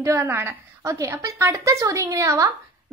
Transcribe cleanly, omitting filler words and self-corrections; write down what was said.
എന്നാണ്. ഓക്കെ, അപ്പൊ അടുത്ത ചോദ്യം ഇങ്ങനെയാവാം.